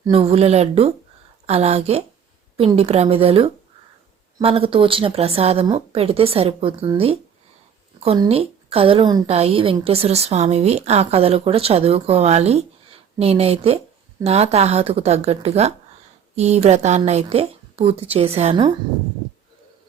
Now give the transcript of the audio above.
నువ్వుల లడ్డు, అలాగే పిండి ప్రమిదలు, మనకు తోచిన ప్రసాదము పెడితే సరిపోతుంది. కొన్ని కథలు ఉంటాయి వెంకటేశ్వర స్వామివి, ఆ కథలు కూడా చదువుకోవాలి. నేనైతే నా తాహతుకు తగ్గట్టుగా ఈ వ్రతాన్ని అయితే పూర్తి చేశాను.